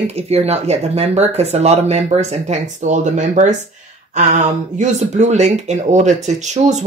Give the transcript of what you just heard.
If you're not yet a member, because a lot of members, and thanks to all the members, use the blue link in order to choose.